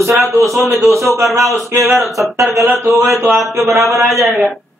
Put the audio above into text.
दूसरा 200 में 200 कर रहा है, उसके अगर 70 गलत हो गए तो आपके बराबर आ जाएगा।